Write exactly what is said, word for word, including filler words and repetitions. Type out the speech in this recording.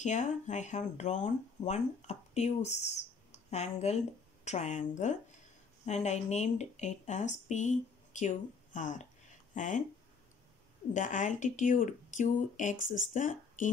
Here I have drawn one obtuse angled triangle and I named it as P Q R, and the altitude Q X is the